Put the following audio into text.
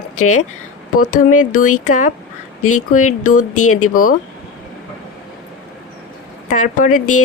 পাত্রে প্রথমে 2 cup liquid দুধ দিয়ে দিব। তারপরে দিয়ে